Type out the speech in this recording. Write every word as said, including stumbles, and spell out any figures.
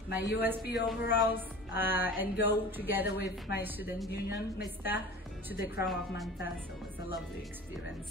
My U S P overalls uh, and go together with my student union, Mister, to the Crown of Manta. So it was a lovely experience.